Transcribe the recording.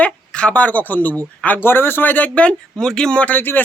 খাবার কখন দেবো। আর গরমের সময় দেখবেন মুরগির মর্টালিটি।